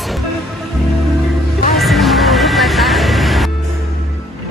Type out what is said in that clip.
Awesome. Look like that.